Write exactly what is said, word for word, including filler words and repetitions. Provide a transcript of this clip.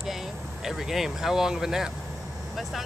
Game. Every game. How long of a nap? Most times.